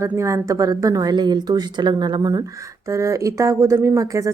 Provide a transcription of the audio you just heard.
परत निवांत परत बनवायला येईल तुळशीच्या लग्नाला म्हणून. तर इथं अगोदर मी मक्याचा.